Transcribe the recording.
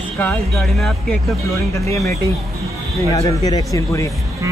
इस गाड़ी में आपके एक तो फ्लोरिंग डल रही है, मैटिंग यहाँ डलती है रेक्सीन पूरी।